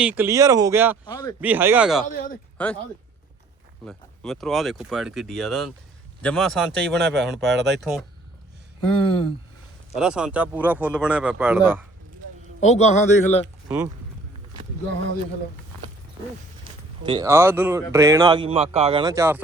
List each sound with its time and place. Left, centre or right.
0.0 s speech: centre
1.0 s speech: centre
1.4 s speech: centre
2.0 s a man's voice: left
2.6 s speech: centre
3.8 s speech: centre
9.0 s speech: centre
10.0 s speech: centre
12.6 s a man's voice: left
13.7 s speech: centre
17.0 s speech: centre